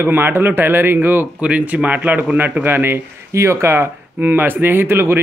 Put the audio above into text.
మాటలు టైలరింగ్ గురించి మాట్లాడుకున్నట్టుగానే ఈ యొక్క స్నేహితుల గురించి.